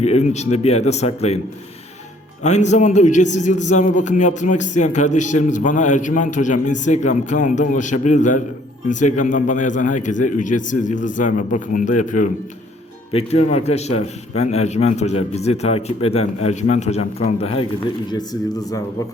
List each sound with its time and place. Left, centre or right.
0.0 s a man's voice: left
2.4 s a man's voice: left